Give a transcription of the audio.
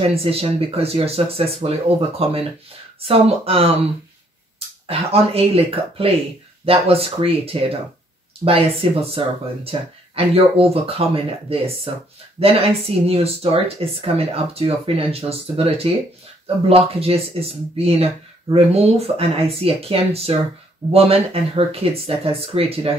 Transition because you're successfully overcoming some unearthly play that was created by a civil servant, and you're overcoming this. Then I see new start is coming up to your financial stability. The blockages is being removed, and I see a Cancer woman and her kids that has created a